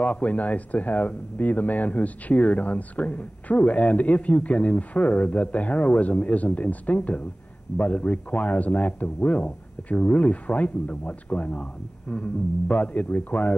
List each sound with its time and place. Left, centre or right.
0.0 s speech: left